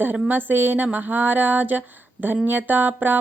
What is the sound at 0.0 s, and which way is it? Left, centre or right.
Mantra, right.